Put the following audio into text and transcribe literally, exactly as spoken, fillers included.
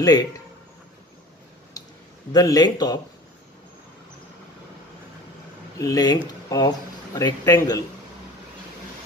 Let the length of length of rectangle.